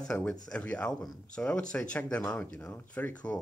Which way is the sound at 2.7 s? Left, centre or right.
Left.